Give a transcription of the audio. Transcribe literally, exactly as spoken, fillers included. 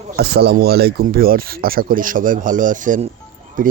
আসসালামু আলাইকুম ভিউয়ার্স, আশা করি সবাই ভালো আছেন।